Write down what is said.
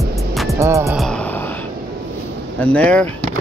And there